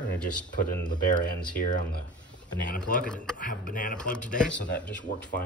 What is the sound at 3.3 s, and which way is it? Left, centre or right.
Speech, left.